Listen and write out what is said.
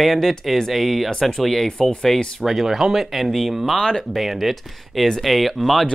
Bandit is essentially a full face regular helmet, and the Mod Bandit is a modular